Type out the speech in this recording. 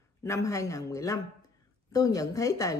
Năm 2015, tôi nhận thấy tài.